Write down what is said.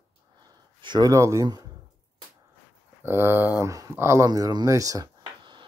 Şöyle alayım. Alamıyorum. Neyse.